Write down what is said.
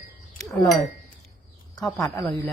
อร่อย ข้าวผัดอร่อยอยู่แล้ว